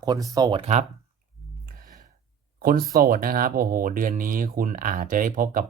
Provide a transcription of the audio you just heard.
คนโสดครับ คนโสดนะครับโอ้โหเดือนนี้คุณอาจจะได้พบกับ